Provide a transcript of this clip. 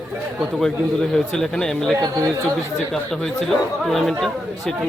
গত কয়েকদিন ধরে হয়েছিল এখানে এমএলএ কাপ 2024 যে কাপটা হয়েছিল টুর্নামেন্টটা, সেই।